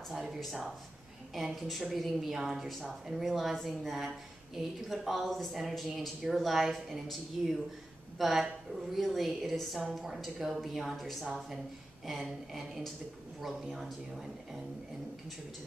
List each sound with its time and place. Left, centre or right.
0.1 s speech: centre